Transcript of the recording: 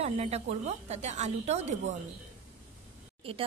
রান্নাটা করব, তাতে আলুটাও দেবো আমি। এটা।